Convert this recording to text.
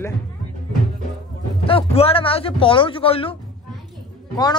ତ କୁଆଡ଼େ ମାଉସୀ ପଳଉଛୁ କହିଲୁ କଣ?